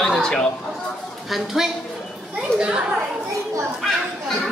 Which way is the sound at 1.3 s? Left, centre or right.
Centre.